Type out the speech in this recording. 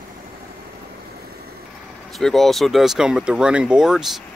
This vehicle also does come with the running boards.